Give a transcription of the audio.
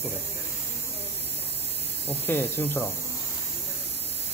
그래. 오케이, 지금처럼.